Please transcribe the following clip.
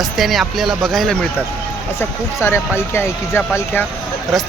रस्त्याने आपल्याला बघायला मिळतात. अशा खूप साऱ्या पालख्या आहे की ज्या पालख्या रस्त्या.